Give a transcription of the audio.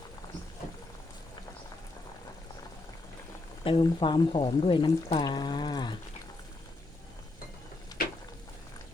เติมความหอมด้วยน้ำปลา